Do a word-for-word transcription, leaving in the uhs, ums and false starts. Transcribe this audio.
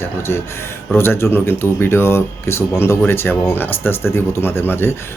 জানো যে রোজার জন্য কিন্তু ভিডিও কিছু বন্ধ করেছি এবং আস্তে আস্তে দিব তোমাদের মাঝে।